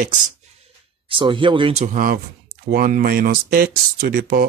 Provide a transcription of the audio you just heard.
x. So here we're going to have 1 minus x to the power